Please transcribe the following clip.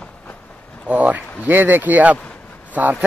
और ये देखिए आप सार्थक।